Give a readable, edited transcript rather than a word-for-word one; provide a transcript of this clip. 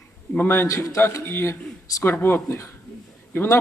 Моментів, так і скорботних. І вона